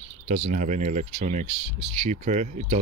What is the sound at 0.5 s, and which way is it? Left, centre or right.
Speech, right.